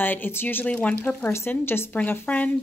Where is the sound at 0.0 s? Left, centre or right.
Left.